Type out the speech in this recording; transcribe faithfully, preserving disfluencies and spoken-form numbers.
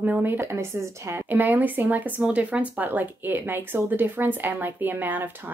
millimeter and this is a ten. It may only seem like a small difference, but like it makes all the difference, and like the amount of time.